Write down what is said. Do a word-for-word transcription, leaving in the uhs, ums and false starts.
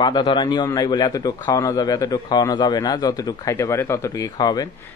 বাঁধা ধরা নিয়ম নাই বলে এতটুকু খাওয়ানো যাবে এতটুকু খাওয়ানো যাবে না, যতটুকু খাইতে পারে ততটুকুই খাওয়াবেন।